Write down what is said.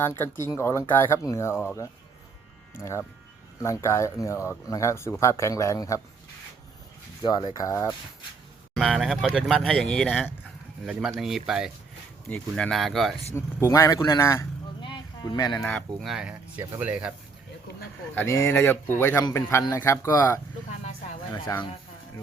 านกันจริงออกกำลังกายครับเหงื่อออก นะครับ ร่างกายเหงื่อออกนะครับ สุขภาพแข็งแรงครับ ยอดเลยครับ มานะครับเขาจะมัดให้อย่างนี้นะฮะเราจะมัดอย่างนี้ไป นี่คุณนานาก็ปลูกง่ายไหมคุณนานา ปลูกง่ายค่ะ คุณแม่นานาปลูกง่ายฮะเสียบเข้าไปเลยครับ เดี๋ยวคุณแม่ปลูก อันนี้เราจะปลูกไว้ทำเป็นพันธุ์นะครับ ก็ ลูกค้ามาสั่งไว้ มาสั่ง แล้วค่ะ